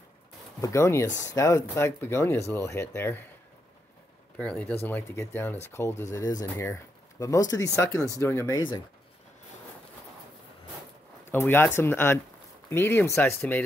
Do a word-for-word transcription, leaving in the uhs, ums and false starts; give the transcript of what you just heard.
Begonias. That was like begonia's a little hit there. Apparently it doesn't like to get down as cold as it is in here. But most of these succulents are doing amazing. And we got some uh, medium-sized tomatoes.